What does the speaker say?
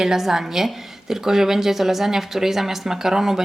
Lasagne, tylko że będzie to lasagna, w której zamiast makaronu